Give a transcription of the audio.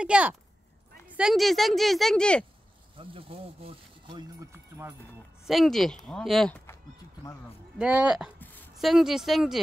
새끼야. 생지, 생지, 생지. 던져, 거 있는 거 찍지 말고. 생지. 어? 예. 그거 찍지 말라고. 네. 생지, 생지.